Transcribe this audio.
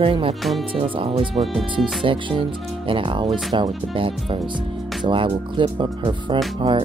My ponytails, I always work in two sections, and I always start with the back first. So I will clip up her front part.